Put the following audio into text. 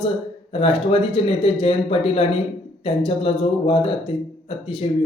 राष्ट्रवादीचे नेते जयंत पाटील आणि त्यांच्यातला जो वाद अतिशय.